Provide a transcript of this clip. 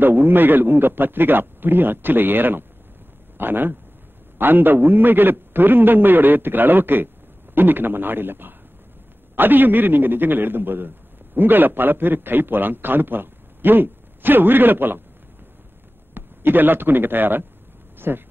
உண்மைகள் உங்க பத்திரிகை அப்படியே அச்சுல ஏறணும். ஆனா அந்த உண்மைகளை பெருந்தன்மையோட ஏத்துக்கிற அளவுக்கு இன்னைக்கு நம்ம நாடு இல்லப்பா. அதையும் மீறி நீங்க நிஜங்கள் எழுதும் போது உங்களை பல பேர் கை போலாம், காலு போலாம், ஏன் சில உயிர்களை போலாம். இது எல்லாத்துக்கும் நீங்க தயாரா? சார்.